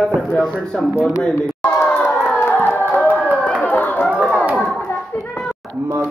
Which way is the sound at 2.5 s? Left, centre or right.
Left.